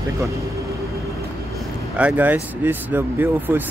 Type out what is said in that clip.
Second. Alright guys, this is the beautiful.